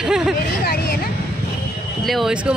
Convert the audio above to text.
मेरी गाड़ी है ना। ले इसको।